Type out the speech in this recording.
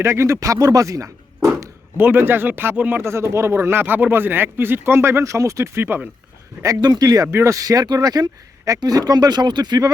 এটা কিন্তু ফাপড়বাজি না। বলবেন যে আসলে ফাপড় মারতেছে তো বড় বড়, না ফাপড়বাজি না। এক পিস ইট কম পাইবেন, সমস্ত ইট ফ্রি পাবেন, একদম ক্লিয়ার। ভিডিওটা শেয়ার করে রাখেন, এক পিস ইট কম পাবেন, সমস্ত ইট ফ্রি পাবেন।